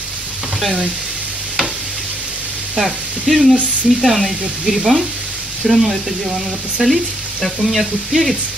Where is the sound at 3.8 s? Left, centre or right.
Centre.